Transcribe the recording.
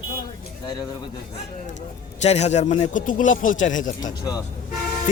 4000 মানে কতগুলা ফল 4000 টাকা?